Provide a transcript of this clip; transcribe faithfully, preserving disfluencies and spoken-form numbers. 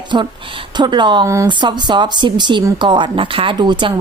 ทดทดลอง soft soft ชิมชิมก่อนนะคะ ดูจังหวะ